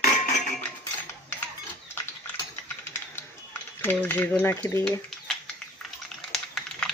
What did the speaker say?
થોડું જીરું નાખી દઈએ.